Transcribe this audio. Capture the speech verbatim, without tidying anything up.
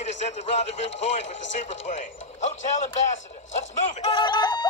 Us at the rendezvous point with the superplane. Hotel Ambassador. Let's move it.